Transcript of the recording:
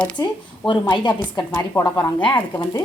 வச்சு ஒரு மைதா பிஸ்கட் மாதிரி போட போகிறாங்க. அதுக்கு வந்து.